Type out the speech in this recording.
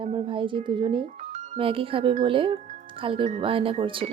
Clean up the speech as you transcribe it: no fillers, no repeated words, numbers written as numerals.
আমার ভাইজি দুজনেই ম্যাগি খাবে বলে কালকে বায়না করছিল।